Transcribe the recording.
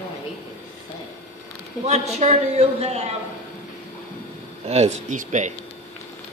What shirt do you have? That is East Bay.